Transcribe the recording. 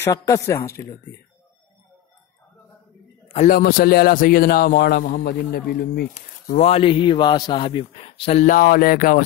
मशक्क़त से हासिल होती है। अल्लाहुम्मा सल्ली अला सय्यिदना मौलाना मुहम्मदिन नबील उम्मी वालिही व साहबी सल्लल्लाहु अलैहि।